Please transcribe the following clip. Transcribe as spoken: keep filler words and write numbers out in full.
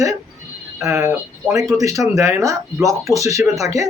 অনেক প্রতিষ্ঠান দেয় না, ব্লগ পোস্ট হিসেবে থাকে।